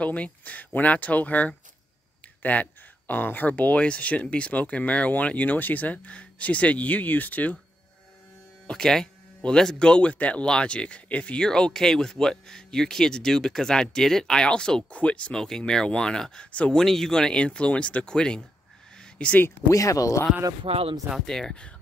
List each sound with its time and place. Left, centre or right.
0.0 s speech: left
8.6 s speech: centre
11.4 s speech: centre
15.3 s speech: centre
16.8 s speech: centre; by 19.4 s left
19.8 s speech: left
21.3 s speech: centre